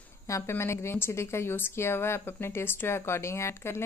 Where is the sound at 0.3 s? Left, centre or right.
Left.